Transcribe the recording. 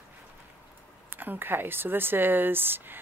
Okay, so this is